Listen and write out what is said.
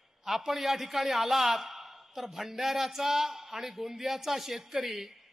आपण या ठिकाणी आलात तर भंडाऱ्याचा आणि गोंदियाचा शेतकरी.